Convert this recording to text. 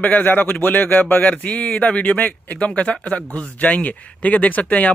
बगैर ज्यादा कुछ बोले बगैर सीधा वीडियो में एकदम कैसा ऐसा घुस जाएंगे, ठीक है। देख सकते हैं यहाँ।